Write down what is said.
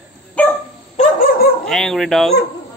Angry dog.